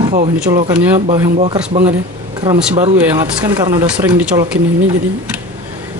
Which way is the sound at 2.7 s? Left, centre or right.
Centre.